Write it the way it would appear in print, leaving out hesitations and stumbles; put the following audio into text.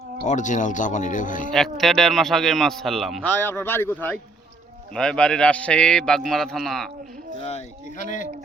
Original জাপানি রে ভাই। 1 থেকে 1.5 মাস আগে মাছ ছাড়লাম। ভাই, আপনার বাড়ি কোথায়? ভাই, বাড়ি রাজশাহী, বাগমারা থানা। তাই এখানে।